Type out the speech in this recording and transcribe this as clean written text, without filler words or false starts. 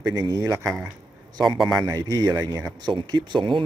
เป็นอย่างนี้ราคาซ่อมประมาณไหนพี่อะไรเงี้ยครับส่งคลิปส่งนู่น